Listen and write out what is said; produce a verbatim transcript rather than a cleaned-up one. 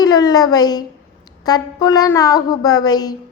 லுள்ளவை, கட்புலனாகுபவை.